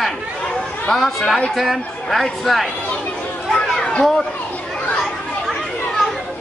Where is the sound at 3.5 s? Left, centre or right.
Centre.